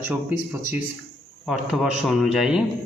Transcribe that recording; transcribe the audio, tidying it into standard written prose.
24-25 অর্থবর্ষ অনুযায়ী।